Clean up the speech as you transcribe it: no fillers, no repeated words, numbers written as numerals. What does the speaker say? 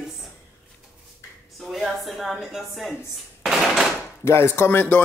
So what you say now make no sense. Guys, comment down.